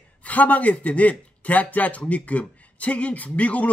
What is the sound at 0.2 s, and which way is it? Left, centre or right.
Speech, left.